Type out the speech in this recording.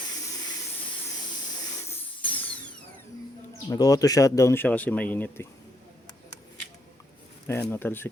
Nag-auto shutdown siya kasi mainit eh. Ayan, natalsik.